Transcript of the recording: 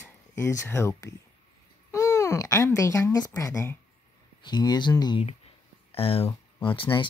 Is Hopey. I'm the youngest brother. He is indeed. Oh, well, it's nice.